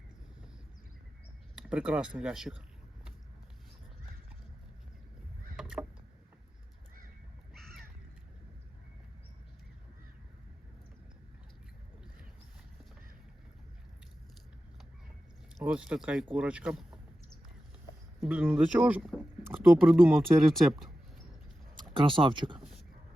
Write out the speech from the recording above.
Прекрасний лящик. Ось така ікорочка. Блін, ну до чого ж хто придумав цей рецепт? Красавчик.